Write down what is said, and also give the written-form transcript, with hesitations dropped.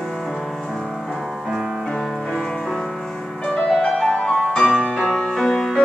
(no speech)